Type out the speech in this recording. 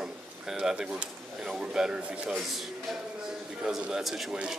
And I think we're better because of that situation.